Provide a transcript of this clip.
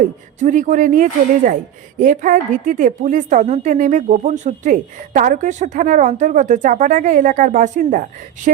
চুরি করে নিয়ে চলে যায়। এফআইআর ভিত্তিতে পুলিশ তদন্তে নেমে গোপন সূত্রে তারকেশ্বর থানার অন্তর্গত চাপাডাঙ্গা এলাকার বাসিন্দা শেখ।